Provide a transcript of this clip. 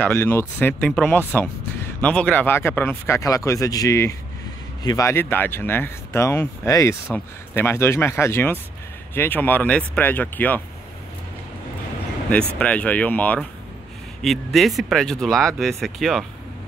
Ali no outro sempre tem promoção. Não vou gravar, que é pra não ficar aquela coisa de rivalidade, né? Então é isso. Tem mais dois mercadinhos. Gente, eu moro nesse prédio aqui, ó. Nesse prédio aí eu moro. E desse prédio do lado, esse aqui, ó.